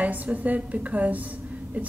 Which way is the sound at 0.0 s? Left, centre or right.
Right.